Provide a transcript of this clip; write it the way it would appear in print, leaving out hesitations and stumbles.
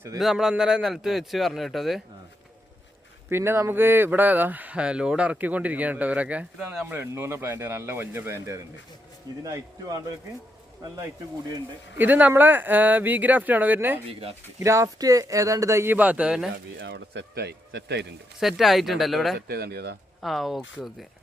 ഇത് നമ്മൾ അന്നേരം നിലത്ത് വെച്ച് പറഞ്ഞു കേട്ടത്. പിന്നെ നമുക്ക് ഇവിടെ ലോഡ് ഇറക്കിക്കൊണ്ടിരിക്കുകയാണ് കേട്ടോ ഇവരൊക്കെ. ഇതാണ് നമ്മൾ 800-ന്റെ പ്ലാന്റ്, നല്ല വലിയ പ്ലാന്റ് ഉണ്ട്. ഇതിന് ഹൈറ്റ് വേണ്ടവർക്ക് നല്ല ഹൈറ്റ് കൂടിയുണ്ട്. ഇത് നമ്മളെ വി ഗ്രാഫ്റ്റ് ആണോ വരുന്നത്? V graft. Graft ഏതാണ്ട് ദാ ഈ ഭാഗത്ത് തന്നെ. അവിടെ സെറ്റായിട്ടുണ്ട്. സെറ്റ് ആയിട്ടുണ്ടല്ലോ ഇവിടെ. സെറ്റ് ചെയ്തിട്ടുണ്ട് അതാ. ആ, ഓക്കെ ഓക്കെ.